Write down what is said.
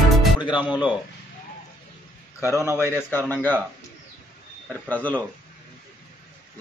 గ్రామంలో corona virus కారణంగా మరి ప్రజలు.